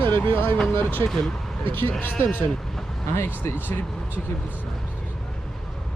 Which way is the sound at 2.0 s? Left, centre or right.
Left.